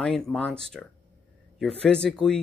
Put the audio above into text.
Giant monster. You're physically